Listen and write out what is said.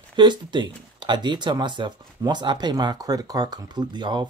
Here's the thing. I did tell myself, once I pay my credit card completely off,